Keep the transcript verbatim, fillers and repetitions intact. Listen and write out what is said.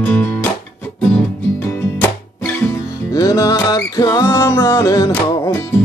And I'd come running home.